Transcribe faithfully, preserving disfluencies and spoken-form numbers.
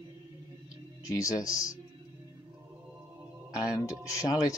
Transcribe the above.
Jesus, and shall it